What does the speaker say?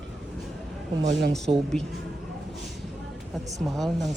Ang mahal ng Sobe. At mahal ng